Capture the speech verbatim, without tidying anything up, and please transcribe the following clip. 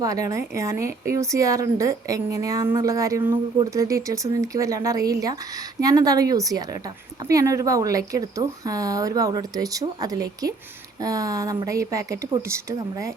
പാലാണ് ഞാൻ യൂസ് ചെയ്യാറുണ്ട്. എങ്ങനെയാണെന്നുള്ള കാര്യമൊന്നും കൂടുതൽ ഡീറ്റെയിൽസ് ഒന്നും എനിക്ക് വല്ലാണ്ട് അറിയില്ല. ഞാനതാണ് യൂസ് ചെയ്യാറ് കേട്ടോ. അപ്പോൾ ഞാനൊരു ബൗളിലേക്ക് എടുത്തു, ഒരു ബൗളെടുത്ത് വെച്ചു. അതിലേക്ക് നമ്മുടെ ഈ പാക്കറ്റ് പൊട്ടിച്ചിട്ട് നമ്മുടെ.